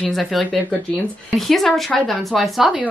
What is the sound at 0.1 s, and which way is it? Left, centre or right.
A woman's voice, centre.